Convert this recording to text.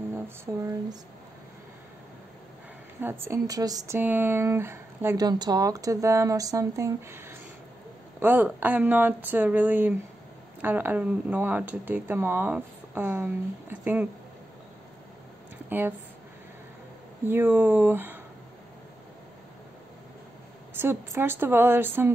Of Swords. That's interesting. Like, don't talk to them or something. Well, I'm not really, I don't know how to take them off. I think if you, so first of all, there's some